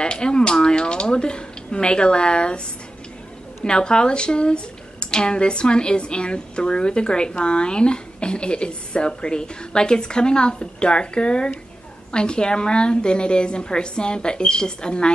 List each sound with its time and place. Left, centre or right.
0.0 s speech: left
3.6 s speech: left